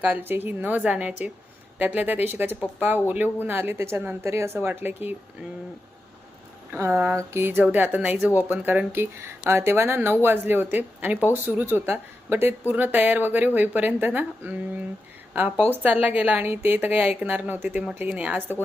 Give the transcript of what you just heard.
कालचेही न जाण्याचे. त्यातल्या त्यात यशिकाचे पप्पा ओले होऊन आले, त्याच्यानंतरही असं वाटलं की जाऊ दे आता, नाही जाऊ आपण, कारण की तेव्हा ना 9 वाजले होते आणि पाऊस सुरूच होता. बट ते पूर्ण तयार वगैरे होईपर्यंत ना पाऊस चालला गेला आणि ते तर काही ऐकणार नव्हते. ते म्हटले की नाही, आज तर.